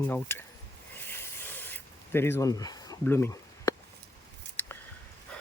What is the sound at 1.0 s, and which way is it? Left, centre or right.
Spray, centre.